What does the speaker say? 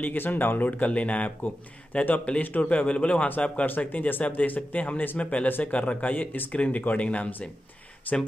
Application download कर लेना है आपको, चाहे तो आप प्ले स्टोर पे अवेलेबल है वहाँ से आप कर सकते हैं। जैसे आप देख सकते हैं हमने इसमें पहले से कर रखा है ये स्क्रीन रिकॉर्डिंग नाम से। सिंपली।